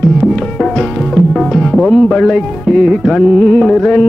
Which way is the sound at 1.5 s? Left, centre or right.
Centre.